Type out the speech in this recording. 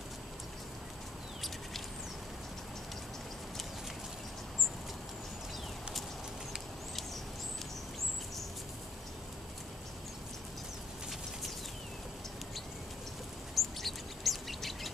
(no speech)